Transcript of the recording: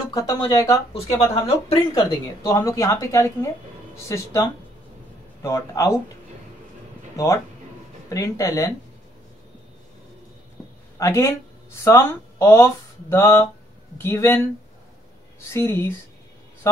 Loop खत्म हो जाएगा, उसके बाद हम लोग प्रिंट कर देंगे। तो हम लोग यहाँ पे क्या लिखेंगे, system dot out dot println, again sum of the given series,